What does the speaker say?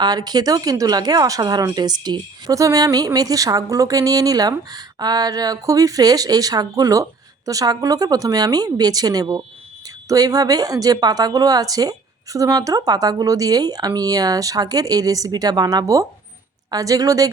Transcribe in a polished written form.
আর খেতেও কিন্তু লাগে অসাধারণ টেস্টি। প্রথমে আমি মেথি শাকগুলোকে নিয়ে নিলাম, আর খুবই ফ্রেশ এই শাকগুলো। তো শাকগুলোকে প্রথমে আমি বেছে নেব। তো এইভাবে যে পাতাগুলো আছে শুধুমাত্র পাতাগুলো দিয়েই আমি শাকের এই রেসিপিটা বানাবো। আর যেগুলো